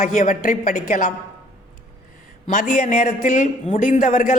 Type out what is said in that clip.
ஆகியவற்றை படிக்கலாம். மதிய நேரத்தில் முடிந்தவர்கள்.